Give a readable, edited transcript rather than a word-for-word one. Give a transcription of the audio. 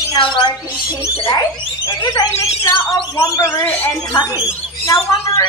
Our lorikeet tea today. It is a mixture of Wombaroo and honey. Now, Wombaroo